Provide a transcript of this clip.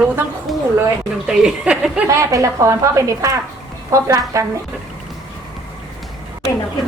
รู้ทั้งคู่เลยดนตรี แม่เป็นละครพ่อเป็นในภาคพบรักกัน เป็นน้องที่